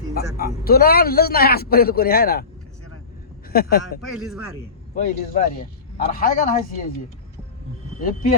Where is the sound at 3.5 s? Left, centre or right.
Left.